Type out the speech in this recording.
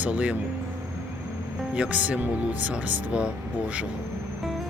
Єрусалиму як символу Царства Божого.